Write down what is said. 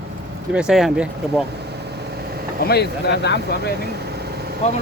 ที่ไปใส่หันดิกระบอก เอาไม่สามสอบเลยนึงพอมัน